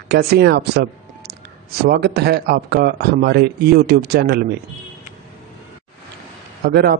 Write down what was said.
कैसे हैं आप सब? स्वागत है आपका हमारे YouTube channel में। अगर आप।